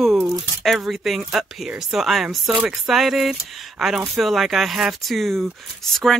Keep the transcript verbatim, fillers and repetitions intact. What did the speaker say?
Move everything up here. So I am so excited. I don't feel like I have to scrunch.